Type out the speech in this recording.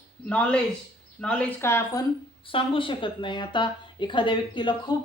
Knowledge. Knowledge काय आपण सांगू शकत नाही. आता एखाद्या व्यक्तीला खूप.